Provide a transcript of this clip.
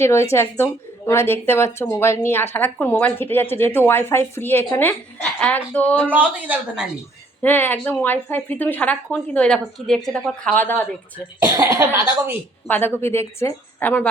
রয়েছে একদম, তোমরা দেখতে পাচ্ছ মোবাইল নিয়ে, আর সারাক্ষণ মোবাইল ঘেটে যাচ্ছে, যেহেতু ওয়াইফাই ফ্রি এখানে একদম। লস হয়ে যাবে তো নালি। হ্যাঁ, একদম ওয়াইফাই ফ্রি। তুমি সারাক্ষণ কিন্তু ওই দেখো কি দেখছে, দেখো খাওয়া দাওয়া দেখছে, বাঁধাকপি। বাঁধাকপি দেখছে। আমার।